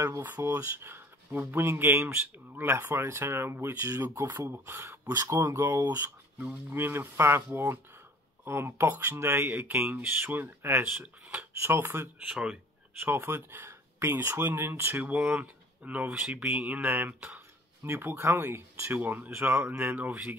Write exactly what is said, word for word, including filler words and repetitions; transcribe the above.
For us. We're winning games left, right and centre, which is a good football. We're scoring goals. We're winning five one on Boxing Day against Swin- uh, Salford. Sorry, Salford, beating Swindon two one, and obviously beating um, Newport County two one as well, and then obviously.